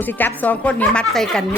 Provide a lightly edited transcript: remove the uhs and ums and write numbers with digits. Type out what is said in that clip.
สิจับสองคนนี้มัดใส่กัน